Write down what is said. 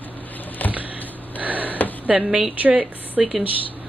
The Matrix Sleek and